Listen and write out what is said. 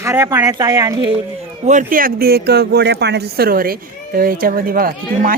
खाऱ्या पाण्याचं आहे आणि हे वरती अगदी एक गोड्या पाण्याचं सरोवर आहे. तर याच्यामध्ये बघा किती मासे.